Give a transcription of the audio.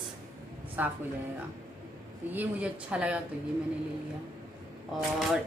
साफ़ हो जाएगा। तो ये मुझे अच्छा लगा तो ये मैंने ले लिया। और।